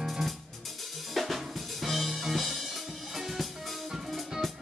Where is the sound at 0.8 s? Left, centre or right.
Centre.